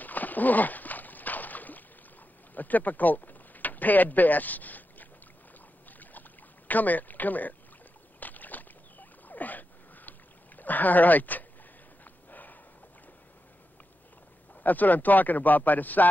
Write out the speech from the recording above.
A typical pad bass. Come here, come here. All right. That's what I'm talking about by the size.